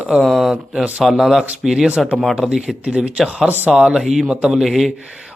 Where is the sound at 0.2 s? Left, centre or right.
Centre.